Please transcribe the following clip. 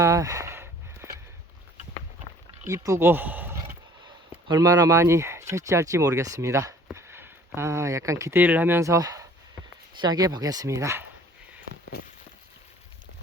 이쁘고 얼마나 많이 채취할지 모르겠습니다. 약간 기대를 하면서 시작해 보겠습니다.